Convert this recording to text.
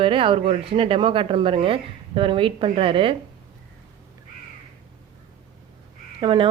அவருக்கு ஒரு சின்ன டெமோ காட்டுறேன் பாருங்க. பாருங்க, வெயிட் பண்ணுறாரு. நம்ம.